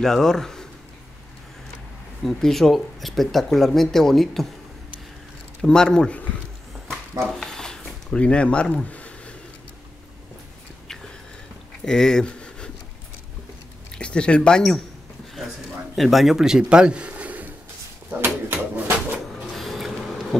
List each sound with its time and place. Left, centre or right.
0.0 s speech: centre
2.2 s speech: centre
5.6 s speech: centre
7.2 s a sound: centre
11.8 s a sound: centre
13.9 s speech: centre
16.0 s speech: centre; by 17.5 s right
18.1 s pigeon: right
19.1 s printer: centre